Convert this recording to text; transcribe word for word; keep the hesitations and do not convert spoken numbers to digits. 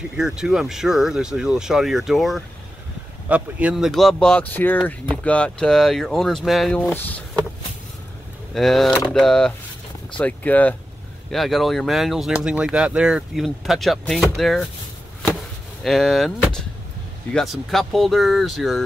Here too, I'm sure. There's a little shot of your door. Up in the glove box here, you've got uh, your owner's manuals, and uh, looks like, uh, yeah, I got all your manuals and everything like that there. Even touch-up paint there. And you got some cup holders, your